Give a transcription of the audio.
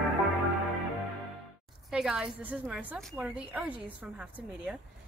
Hey guys, this is Marissa, one of the OGs from Hafta Media.